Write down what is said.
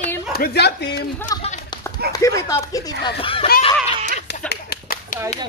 Good job, team! Keep it up, keep it up. Sayang.